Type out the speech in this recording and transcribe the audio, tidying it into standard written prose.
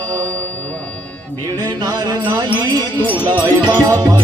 मिळणार नाही तुला बापा.